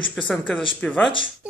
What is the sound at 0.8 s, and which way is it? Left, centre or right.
Speech, centre.